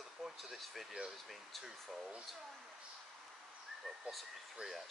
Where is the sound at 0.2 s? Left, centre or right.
Centre.